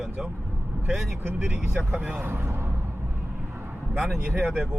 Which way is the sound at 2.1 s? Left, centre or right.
Right.